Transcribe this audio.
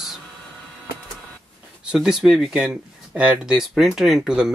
So this way we can add this printer into the